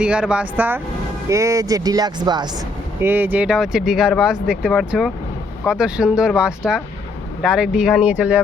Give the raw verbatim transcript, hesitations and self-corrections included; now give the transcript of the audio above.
দীঘার বাসটা, এই যে ডিলাক্স বাস, এই যে এটা হচ্ছে দীঘার বাস, দেখতে পাচ্ছ কত সুন্দর বাসটা, ডাইরেক্ট দীঘা নিয়ে চলে যাবে।